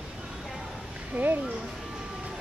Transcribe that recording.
Pretty.